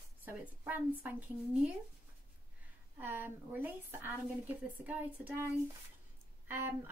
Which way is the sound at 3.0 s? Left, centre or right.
Centre.